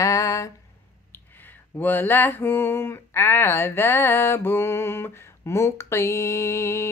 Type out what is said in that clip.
ولهم عذاب مقيم.